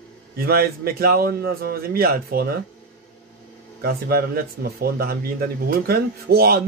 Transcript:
Diesmal ist McLaren, also sind wir halt vorne. Gasly war beim letzten Mal vorne, da haben wir ihn dann überholen können. Oh,